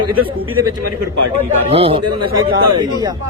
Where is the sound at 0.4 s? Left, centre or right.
Right.